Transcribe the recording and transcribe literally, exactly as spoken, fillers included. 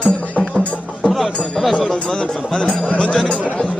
కొంచెం.